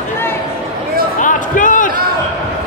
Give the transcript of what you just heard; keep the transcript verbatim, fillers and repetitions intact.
That's good!